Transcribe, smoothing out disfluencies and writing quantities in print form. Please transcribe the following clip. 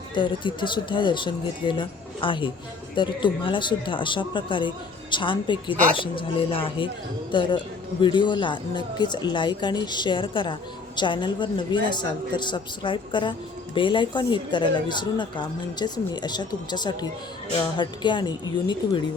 तर तिथेसुद्धा दर्शन घेतलेलं आहे. तर तुम्हालासुद्धा अशा प्रकारे छानपैकी दर्शन झालेलं आहे. तर व्हिडिओला नक्कीच लाईक आणि शेअर करा. चॅनलवर नवीन असाल तर सबस्क्राईब करा, bell icon hit करायला विसरू नका. म्हणजेच मी अशा तुमच्यासाठी हटके आणि युनिक व्हिडिओ.